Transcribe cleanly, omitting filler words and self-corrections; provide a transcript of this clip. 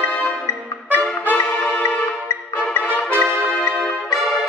(no speech)